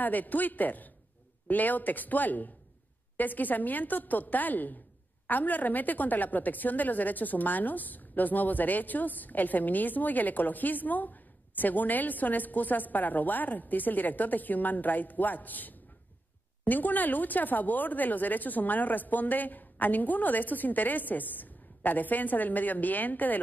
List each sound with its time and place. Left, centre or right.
0.0 s a woman's voice: left